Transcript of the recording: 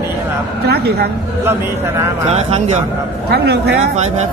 นี้ครับ ชนะกี่ครั้ง รอบนี้ชนะมา ชนะครั้งเดียว ครับ ครั้งหนึ่งแพ้ ไฟแพ้